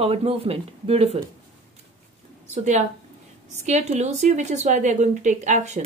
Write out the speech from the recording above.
Forward movement. Beautiful. So they are scared to lose you, which is why they are going to take action.